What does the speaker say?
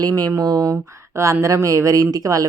మేము అందరం ఎవరి ఇంటికి వాళ్ళు.